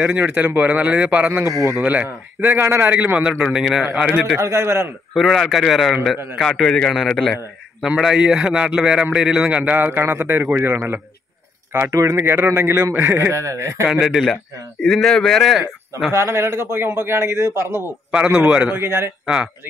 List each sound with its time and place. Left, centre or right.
0.0 s a man's voice: centre
1.4 s a man's voice: right
1.8 s a man's voice: right; by 4.1 s centre
4.4 s a man's voice: right
5.1 s a man's voice: centre
7.8 s a man's voice: centre; by 10.8 s right
11.7 s speech: right
12.2 s a man's voice: right
14.0 s a man's voice: centre
16.1 s a man's voice: right
18.3 s a man's voice: centre
18.8 s a man's voice: right
19.2 s speech: centre